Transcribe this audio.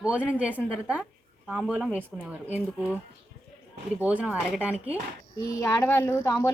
భోజనం చేసిన తర్వాత తాంబూలం వేసుకునేవారు. ఎందుకు? ఇది భోజనం అరగటానికి. ఈ ఆడవాళ్ళు తాంబూలం.